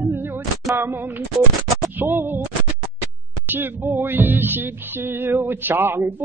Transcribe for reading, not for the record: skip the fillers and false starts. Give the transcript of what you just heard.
유남음도 소 15 20시의 장부.